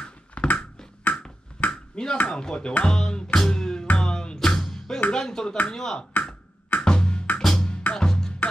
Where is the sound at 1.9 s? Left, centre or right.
Centre.